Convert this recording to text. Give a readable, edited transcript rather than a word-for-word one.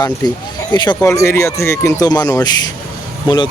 Aunty, এই সকল area থেকে কিন্তু মানুষ মূলত।